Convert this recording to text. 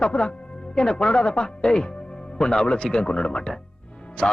தப்புதான், என்ன கொண்டாடாதப்பா. ஏய், உன்னை அவ்வளவு சீக்கிரம் கொண்டுட மாட்டேன்.